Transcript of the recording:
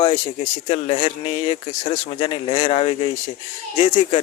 છે કે શીતલ લહેરની એક સરસ મજાની લહેર આવી ગઈ છે, જેથી કરી.